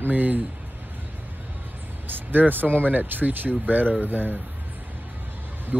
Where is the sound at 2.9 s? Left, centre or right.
Right.